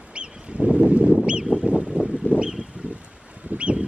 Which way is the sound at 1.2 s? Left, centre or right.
Right.